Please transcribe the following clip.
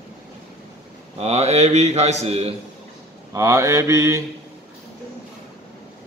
好，AB 开始，好，AB。